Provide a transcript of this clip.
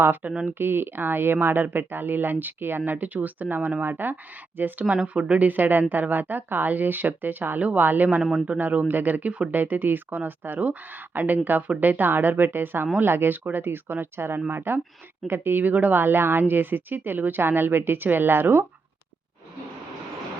ఆఫ్టర్నూన్కి ఏం ఆర్డర్ పెట్టాలి లంచ్కి అన్నట్టు చూస్తున్నాం అనమాట. జస్ట్ మనం ఫుడ్ డిసైడ్ అయిన తర్వాత కాల్ చేసి చెప్తే చాలు, వాళ్ళే మనం ఉంటున్న రూమ్ దగ్గరికి ఫుడ్ అయితే తీసుకొని వస్తారు. అండ్ ఇంకా ఫుడ్ అయితే ఆర్డర్ పెట్టేసాము, లగేజ్ కూడా తీసుకొని వచ్చారనమాట. ఇంకా టీవీ కూడా వాళ్ళే ఆన్ చేసి ఇచ్చి తెలుగు ఛానల్ పెట్టించి వెళ్ళారు.